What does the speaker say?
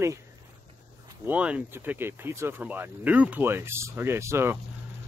One, to pick a pizza from a new place. Okay, so